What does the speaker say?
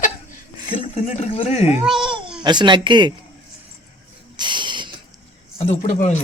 கிறுக்கு தின்னுட்டு இருக்கு பாரு. அரிசி நக்கு. அந்த உப்புட பாருங்க.